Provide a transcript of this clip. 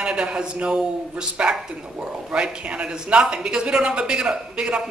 Canada has no respect in the world, right? Canada's nothing because we don't have a big enough.